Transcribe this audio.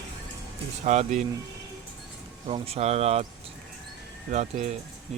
সারাদিন এবং সারা রাত, রাতে।